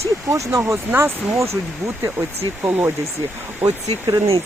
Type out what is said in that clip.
Кожного з нас можуть бути оці колодязі, оці криниці.